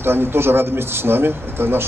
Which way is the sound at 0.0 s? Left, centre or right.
Right.